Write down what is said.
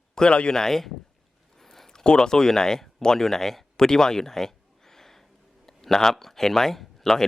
เพื่อนเราอยู่ไหน คู่ต่อสู้อยู่ไหน บอลอยู่ไหน พื้นที่ว่างอยู่ไหน นะครับ เห็นไหมเราเห็น